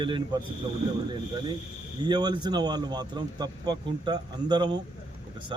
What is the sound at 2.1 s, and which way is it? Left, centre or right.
A man's voice, centre.